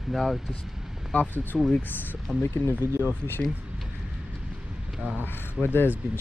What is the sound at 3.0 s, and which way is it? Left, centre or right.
Speech, right.